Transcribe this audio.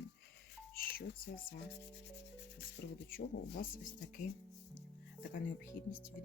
Що це за, з приводу чого у вас ось така необхідність.